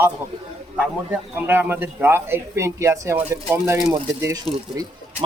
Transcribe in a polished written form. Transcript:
লাভ হবে। তার মধ্যে আমরা আমাদের ব্রা 820 আছে, আমাদের কম দামির মধ্যে দিয়ে শুরু করি।